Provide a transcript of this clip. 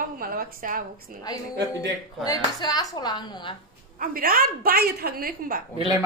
आंबो मालाबा खिसा आब'खौसो। आयु, नै बिसो आसला, आं नङा। आं बिराद बायो थांनो एखमबा। बेलाय।